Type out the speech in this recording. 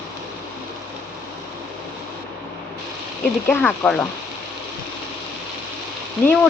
ಇದಕ್ಕೆ ಹಾಕ್ಕೊಳ್ಳುವ. ನೀವು.